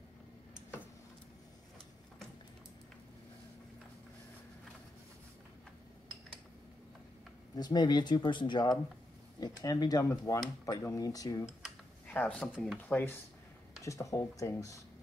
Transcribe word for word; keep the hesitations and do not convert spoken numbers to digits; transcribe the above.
This may be a two-person job. It can be done with one, but you'll need to have something in place just to hold things.